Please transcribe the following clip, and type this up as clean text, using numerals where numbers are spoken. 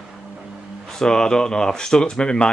So I don't know, I've still got to make my mind.